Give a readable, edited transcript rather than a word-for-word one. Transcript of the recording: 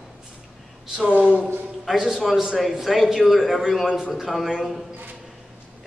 So I just want to say thank you to everyone for coming.